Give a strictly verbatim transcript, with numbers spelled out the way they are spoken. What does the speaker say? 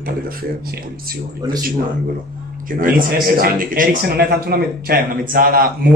Palle da fermo, Sì. Quello punizioni, calci sicuro. d'angolo. Che noi è Inizia a essere, sì, anni che ci Eriksen non è tanto una, me- cioè una mezzala.